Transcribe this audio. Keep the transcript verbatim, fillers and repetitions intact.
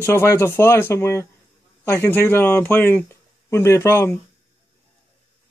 So if I have to fly somewhere, I can take that on a plane, wouldn't be a problem.